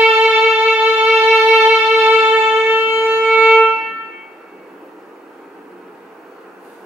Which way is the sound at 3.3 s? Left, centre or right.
Centre.